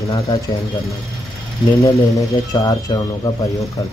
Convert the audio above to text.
का चयन करना। निर्णय लेने के 4 चरणों का प्रयोग करते।